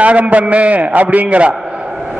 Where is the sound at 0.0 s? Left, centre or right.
Right.